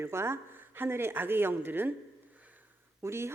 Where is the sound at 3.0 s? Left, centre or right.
Right.